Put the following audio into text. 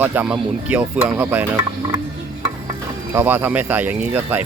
ก็จะมาหมุนเกลียวเฟืองเข้าไปนะครับ เพราะว่าถ้าไม่ใส่อย่างนี้จะใส่